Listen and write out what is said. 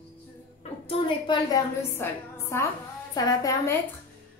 ton épaule vers le sol. Ça va permettre